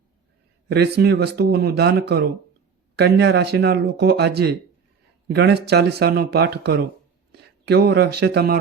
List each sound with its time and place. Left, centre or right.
0.7 s speech: right